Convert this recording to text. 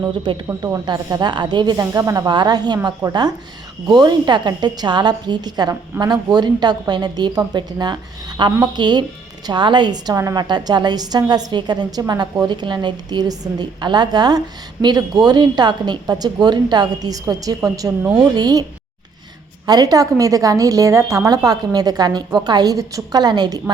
నూరి పెట్టుకుంటూ ఉంటారు కదా. అదేవిధంగా మన వారాహి అమ్మ కూడా గోరింటాకు అంటే చాలా ప్రీతికరం. మనం గోరింటాకు పైన దీపం పెట్టిన అమ్మకి చాలా ఇష్టం అన్నమాట. చాలా ఇష్టంగా స్వీకరించి మన కోరికలు అనేది తీరుస్తుంది. అలాగా మీరు గోరింటాకుని, పచ్చి గోరింటాకు తీసుకొచ్చి కొంచెం నూరి అరిటాకు మీద కానీ లేదా తమలపాకు మీద కానీ ఒక 5 చుక్కలు అనేది.